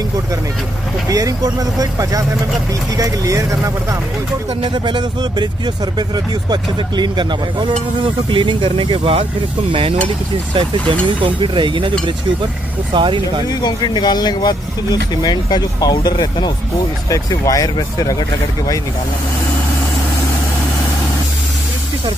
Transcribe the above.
Coat करने की। तो बियरिंग कोट में दोस्तों एक 50 mm का BC का एक लेयर करना पड़ता है हमको। कोट करने से पहले दोस्तों जो ब्रिज की जो सरफेस रहती है उसको अच्छे से क्लीन करना पड़ता है। से दोस्तों क्लीनिंग करने के बाद फिर इसको मैनुअली कुछ इस टाइप से जमी हुई कंक्रीट रहेगी ना जो ब्रिज के ऊपर, वो सारी निकालनी। हुई कंक्रीट निकालने के बाद दोस्तों जो सीमेंट का जो पाउडर रहता है ना उसको इस टाइप से वायर ब्रश से रगड़ रगड़ के भाई निकालना पड़ता है। ब्रिज की।